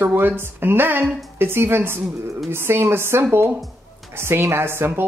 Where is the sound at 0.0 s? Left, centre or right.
Right.